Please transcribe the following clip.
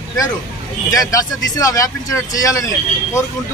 పేరు దశ దిశలా వ్యాపించేటట్టు చేయాలని కోరుకుంటూ.